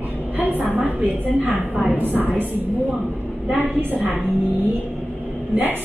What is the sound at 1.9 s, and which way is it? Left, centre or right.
Speech, right.